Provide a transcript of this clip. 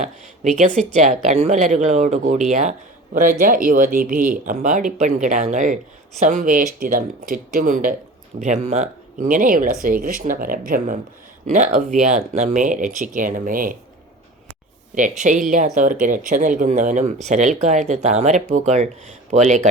വികസിച്ച കൺമലരുകളോടുകൂടിയ വ്രജ യുവതിഭി അമ്പാടിപ്പെൺകിടാങ്ങൾ സംവേഷ്ടിതം ചുറ്റുമുണ്ട്. ബ്രഹ്മ ഇങ്ങനെയുള്ള ശ്രീകൃഷ്ണ പരബ്രഹ്മം ന അവ്യാ നമ്മെ രക്ഷിക്കണമേ. രക്ഷയില്ലാത്തവർക്ക് രക്ഷ നൽകുന്നവനും ശരൽക്കാലത്ത് താമരപ്പൂക്കൾ പോലെ.